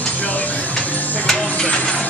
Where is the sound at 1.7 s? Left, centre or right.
Left.